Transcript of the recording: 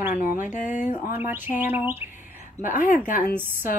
I normally do on my channel, but I have gotten so